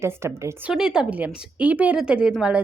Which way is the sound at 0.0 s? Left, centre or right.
Right.